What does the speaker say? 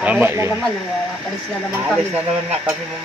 Tama yun. Na naman, alis na naman kami. Alis na naman nga kami.